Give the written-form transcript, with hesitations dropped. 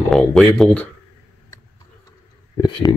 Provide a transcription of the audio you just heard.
All labeled if you